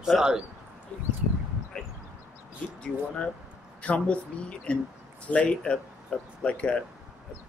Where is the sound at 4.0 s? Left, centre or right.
Left.